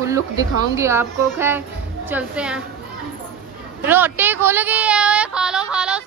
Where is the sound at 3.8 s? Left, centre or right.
Centre.